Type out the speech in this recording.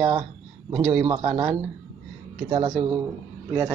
Menjauhi makanan. Kita langsung lihat.